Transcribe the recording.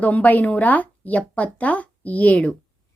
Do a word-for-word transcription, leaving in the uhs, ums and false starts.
ಒಂಬೈನೂರ ಎಪ್ಪತ್ತ ಏಳು.